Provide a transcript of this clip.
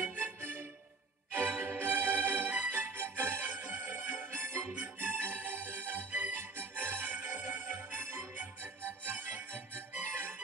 (no speech)